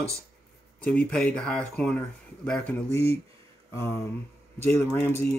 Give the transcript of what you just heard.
To be paid the highest corner back in the league. Jalen Ramsey.